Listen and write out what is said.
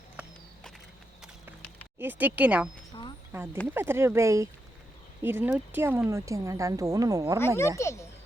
ഈ സ്റ്റിക്കിനോ? അതിനിപ്പോൾ എത്ര രൂപയായി? 200-ഓ 300 എങ്ങാണ്ടാന്ന് തോന്നുന്നു, ഓർമ്മയില്ല.